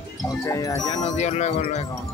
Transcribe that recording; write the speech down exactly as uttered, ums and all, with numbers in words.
Ok, ya nos dio luego, luego.